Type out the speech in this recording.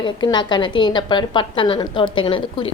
ഉണ്ടാക്കാനായിട്ട് ഈന്തപ്പഴം ഒരു 10 എണ്ണം തോർത്തേക്കണത്. കുരു.